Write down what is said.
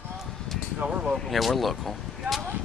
No, we're local. Yeah, we're local.